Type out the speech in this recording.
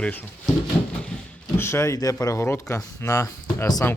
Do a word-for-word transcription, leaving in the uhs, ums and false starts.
Кришу. Ще йде перегородка на е, сам.